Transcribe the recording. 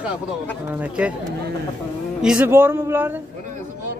Mana aka. Izi bormi bularni? Buni izi bor.